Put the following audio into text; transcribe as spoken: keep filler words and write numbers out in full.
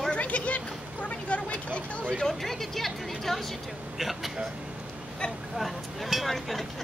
Don't drink it yet, Corbin. You gotta wait till he tells you. Don't drink it yet till he tells you to. Yeah. Oh, God. Everyone's gonna.